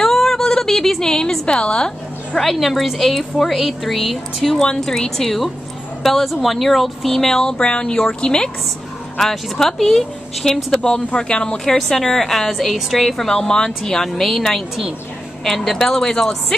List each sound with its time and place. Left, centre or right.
0.0 s a sound: centre
2.3 s a woman's voice: centre
4.6 s a woman's voice: centre